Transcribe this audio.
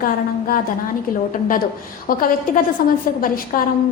కారణంగా ధనానికి లోటుండదు. ఒక వ్యక్తిగత సమస్యకు పరిష్కారం.